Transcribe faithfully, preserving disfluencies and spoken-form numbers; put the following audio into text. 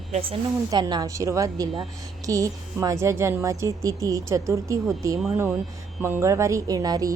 प्रसन्न होऊन त्यांना आशीर्वाद दिला की माझ्या जन्माची तिथी चतुर्थी होती, म्हणून मंगळवारी येणारी.